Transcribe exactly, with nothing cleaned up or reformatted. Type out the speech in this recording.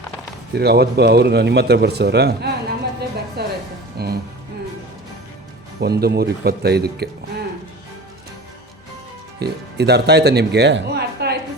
ತಿರ್ಗಿ ಅವತ್ತು ಬ ಅವ್ರು ನಿಮ್ಮ ಹತ್ರ ಬರ್ಸೋರಾ? ಹಾಂ, ನಮ್ಮ ಹತ್ರ ಬರ್ಸೋರೆ ಸರ್. ಹ್ಞೂ. ಹ್ಞೂ. ಒಂದು ಮೂರು ಇಪ್ಪತ್ತೈದಕ್ಕೆ. ಹಾಂ. ಇದು ಅರ್ಥ ಆಯ್ತಾ ನಿಮಗೆ? ಹ್ಞೂ, ಅರ್ಥ ಆಯ್ತು.